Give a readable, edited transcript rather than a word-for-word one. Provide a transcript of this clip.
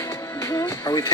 Mm-hmm. Are we